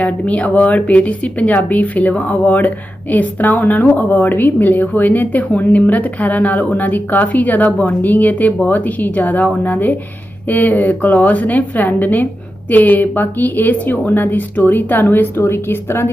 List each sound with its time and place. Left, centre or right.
0.0 s speech: centre; by 16.1 s left